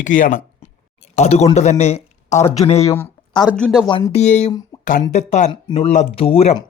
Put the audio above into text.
ാണ്. അതുകൊണ്ട് തന്നെ അർജുനെയും അർജുന്റെ വണ്ടിയെയും കണ്ടെത്താനുള്ള ദൂരം.